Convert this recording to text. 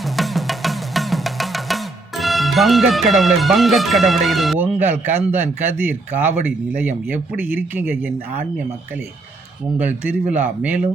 வங்கக்கடவுளை வங்கக்கடவுளை, இது உங்கள் கந்தன் கதிர் காவடி நிலையம். எப்படி இருக்கீங்க என் ஆன்மீக மக்களே? உங்கள் திருவிழா மேலும்.